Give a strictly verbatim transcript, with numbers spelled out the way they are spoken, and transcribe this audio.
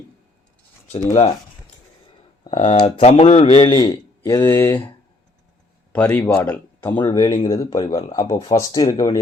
சரிங்களா? தமிழ் வேலி எது? பரிபாடல். தமிழ் வேலிங்கிறது பரிபாடல். அப்போ ஃபஸ்ட்டு இருக்க வேண்டிய.